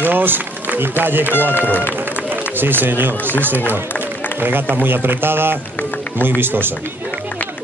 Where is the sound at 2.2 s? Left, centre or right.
Right.